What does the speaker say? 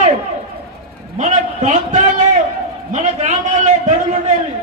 మన ప్రాంతాల్లో, మన గ్రామాల్లో బడులు ఉండేవి.